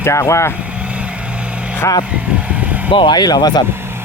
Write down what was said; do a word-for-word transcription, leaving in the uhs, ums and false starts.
จากว่า ขาด บ่ไหวแล้วว่าสัตว์